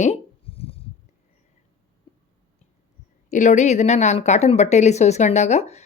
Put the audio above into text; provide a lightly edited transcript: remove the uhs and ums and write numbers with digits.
ಇಲ್ಲಿ ನೋಡಿ, ಇದನ್ನು ನಾನು ಕಾಟನ್ ಬಟ್ಟೆಯಲ್ಲಿ ಸೋಸ್ಕೊಂಡಾಗ.